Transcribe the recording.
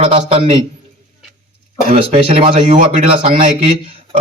असताना स्पेशली माझ्या युवा पिढीला सांगणं आहे की.